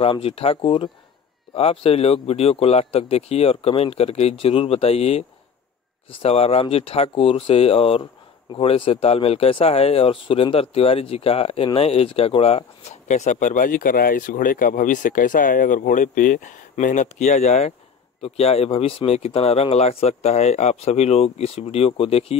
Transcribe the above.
रामजी ठाकुर। तो आप सभी लोग वीडियो को लास्ट तक देखिए और कमेंट करके ज़रूर बताइए कि सवार रामजी ठाकुर से और घोड़े से तालमेल कैसा है और सुरेंद्र तिवारी जी का ये नए एज का घोड़ा कैसा पैरबाजी कर रहा है, इस घोड़े का भविष्य कैसा है, अगर घोड़े पे मेहनत किया जाए तो क्या ये भविष्य में कितना रंग ला सकता है। आप सभी लोग इस वीडियो को देखिए।